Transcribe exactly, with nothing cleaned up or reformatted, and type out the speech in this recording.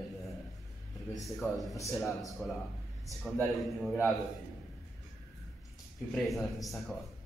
Per queste cose. Forse la, la scuola secondaria di primo grado è più, più presa da questa cosa.